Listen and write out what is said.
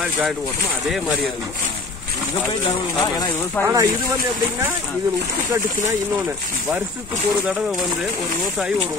Joint ஓட்டமோ அதே மாதிரி இருக்கும். ஆனா இது வந்து எப்படின்னா, இதுல உப்பு கட்டுச்சுன்னா இன்னொன்னு வருஷத்துக்கு ஒரு தடவை வந்து ஒரு விவசாயி ஒரு